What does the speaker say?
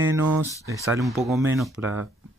Menos, sale un poco menos para.